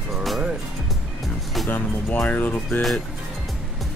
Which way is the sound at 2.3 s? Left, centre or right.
Left.